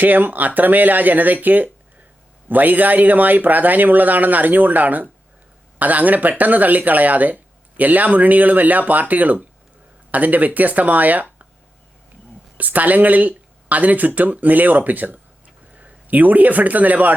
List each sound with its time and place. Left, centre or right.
0.0 s speech: right
12.5 s a man's voice: right